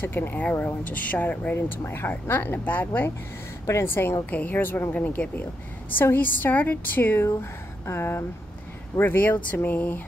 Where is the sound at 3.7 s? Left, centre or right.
Left.